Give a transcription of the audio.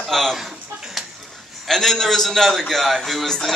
And then there was another guy who was the